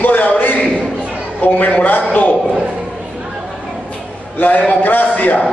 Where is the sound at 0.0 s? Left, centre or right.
Left.